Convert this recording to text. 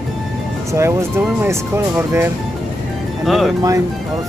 So I was doing my school over there, and never mind.